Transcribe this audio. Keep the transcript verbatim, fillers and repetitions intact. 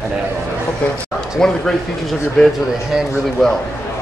an add-on. Okay. One of the great features of your beds are they hang really well.